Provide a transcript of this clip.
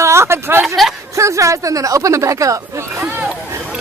Close your eyes and then open them back up.